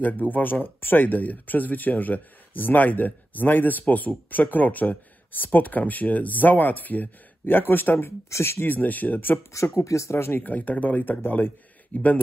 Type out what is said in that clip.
Jakby uważa, przejdę je, przezwyciężę, znajdę sposób, przekroczę, spotkam się, załatwię, jakoś tam prześliznę się, przekupię strażnika i tak dalej, i tak dalej. I będę.